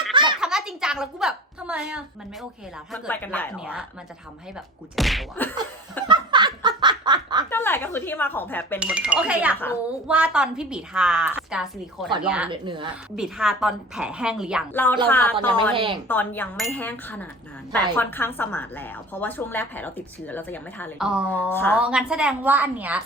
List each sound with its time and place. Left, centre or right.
0.1 s a sound: centre
0.3 s a sound: centre
2.9 s a woman's voice: centre
4.9 s a woman's voice: centre
6.1 s snicker: centre
7.5 s speech: centre
8.8 s a woman's voice: centre
12.5 s speech: centre
13.1 s a woman's voice: centre
15.7 s speech: centre
16.0 s a woman's voice: centre
21.5 s a woman's voice: centre
21.8 s a woman's voice: centre